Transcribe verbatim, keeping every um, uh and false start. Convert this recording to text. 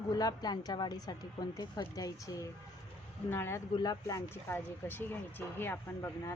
गुलाब प्लांटच्या वाढीसाठी कोणते खत द्यायचे, उन्हाळ्यात गुलाब प्लांटची काळजी कशी घ्यायची हे आपण बघणार.